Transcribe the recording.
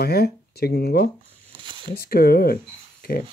좋아해? 책 읽는 거? That's good. Okay.